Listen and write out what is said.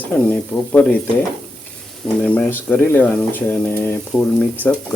મિશ્રણને પ્રોપર રીતે મેશ કરી લેવાનું છે અને ફૂલ મિક્સઅપ.